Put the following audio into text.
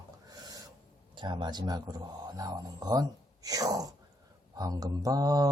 자, 마지막으로 나오는 건 휴, 황금박.